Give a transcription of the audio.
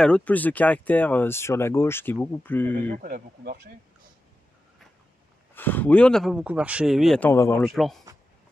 L'autre plus de caractère sur la gauche qui est beaucoup plus. On a beaucoup marché. Oui, on n'a pas beaucoup marché. Oui, attends, on va voir le plan.